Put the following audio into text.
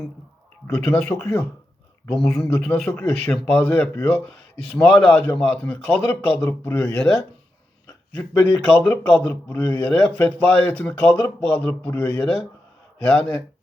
Götüne sokuyor. Domuzun götüne sokuyor. Şempanze yapıyor. İsmail Ağa cemaatini kaldırıp kaldırıp vuruyor yere. Cübbeli'yi kaldırıp kaldırıp vuruyor yere. Fetva heyetini kaldırıp kaldırıp vuruyor yere. Yani.